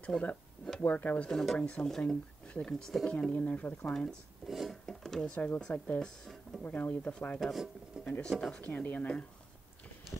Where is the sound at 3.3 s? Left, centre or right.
Left.